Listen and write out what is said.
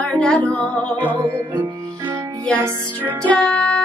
At all. Yesterday.